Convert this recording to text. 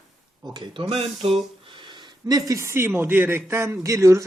Okey, tomento. Nefissimo diyerekten geliyoruz.